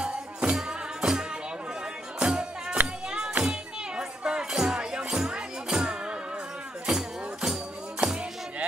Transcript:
હસતા જાય.